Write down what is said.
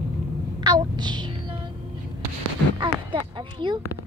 Ouch! After a few